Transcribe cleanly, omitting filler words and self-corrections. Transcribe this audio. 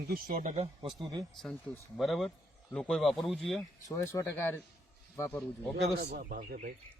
સંતુષ્ટ 100% વસ્તુથી? સંતોષ. બરાબર, લોકોએ વાપરવું જોઈએ? 100% વાપરવું જોઈએ. ઓકે, તો ભાવશે ભાઈ.